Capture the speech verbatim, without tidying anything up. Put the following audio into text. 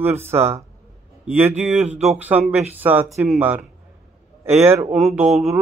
Açılırsa yedi yüz doksan beş saatim var. Eğer onu doldurur.